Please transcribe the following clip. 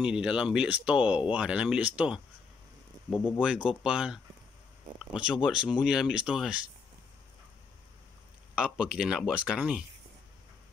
Di dalam bilik store. Wah, dalam bilik store. BoBoiBoy, Gopal, Ochobot sembunyi dalam bilik store, guys. Apa kita nak buat sekarang ni?